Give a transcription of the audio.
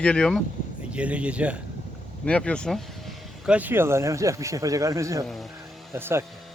Geliyor mu? Geliyor gece. Ne yapıyorsun? Kaçıyorlar, ne yapacak, bir şey yapacak halimiz yok. Yasak.